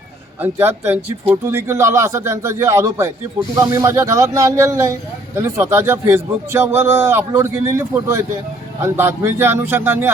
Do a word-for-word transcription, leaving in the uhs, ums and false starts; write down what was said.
आणि त्यात त्यांची फोटो देखील आला असा त्यांचा जे आरोप आहे, ते फोटो का मी माझ्या घरात आणलेलं नाही. त्यांनी स्वतःच्या फेसबुकच्या वर अपलोड केलेली फोटो आहे ते आणि बातमीच्या अनुषंगाने.